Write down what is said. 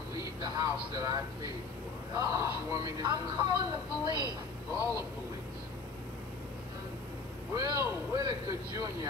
Leave the house that I paid for. That's what you want me to do? I'm calling the police. Call the police. Will Whitaker Jr.